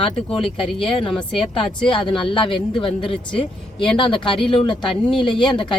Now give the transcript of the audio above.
நாட்டுக்கோழி கறியை நம்ம சேர்த்தாச்சு. அது நல்லா வெந்து வந்துருச்சு. ஏன்னா அந்த கறியில் உள்ள தண்ணியிலேயே அந்த கறி.